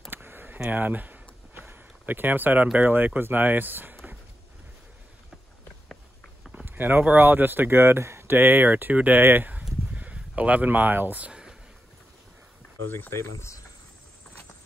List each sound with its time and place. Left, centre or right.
0.1 s a sound: right
0.7 s speech: right
6.5 s speech: right
12.9 s speech: left
13.2 s speech: left